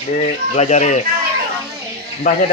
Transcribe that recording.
Dibelajari. Mbahnya.